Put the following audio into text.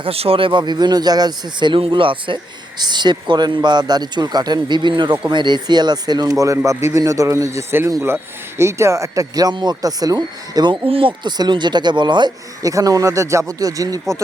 ঢাকা শহরে বা বিভিন্ন জায়গায় যে সেলুনগুলো আছে, শেভ করেন বা দাড়ি চুল কাটেন, বিভিন্ন রকমের এসিওয়ালা সেলুন বলেন বা বিভিন্ন ধরনের যে সেলুনগুলো, এইটা একটা গ্রাম্য একটা সেলুন এবং উন্মুক্ত সেলুন যেটাকে বলা হয়। এখানে ওনাদের যাবতীয় জিনিসপত্র।